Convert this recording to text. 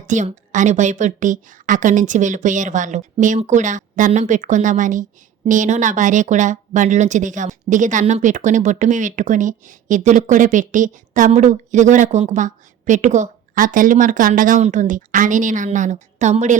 సత్యం అని భయపెట్టి అక్కడి నుంచి వెళ్ళిపోయారు వాళ్ళు. మేము కూడా దండం పెట్టుకుందామని నేను నా భార్య కూడా బండిలోంచి దిగాము. దిగి దండం పెట్టుకుని బొట్టు మేము పెట్టుకుని ఎద్దులకు కూడా పెట్టి, తమ్ముడు ఇదిగోరా కుంకుమ పెట్టుకో, ఆ తల్లి మనకు అండగా ఉంటుంది అని నేను అన్నాను. తమ్ముడు.